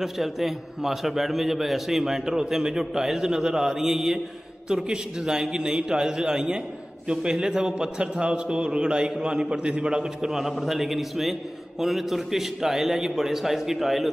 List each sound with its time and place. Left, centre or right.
0.0 s a man's voice: centre
4.6 s a man's voice: right; by 14.1 s centre